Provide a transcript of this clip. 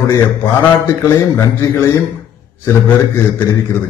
என்னுடைய பாராட்டுக்களையும் நன்றிகளையும் சில பேருக்கு தெரிவிக்கிறது.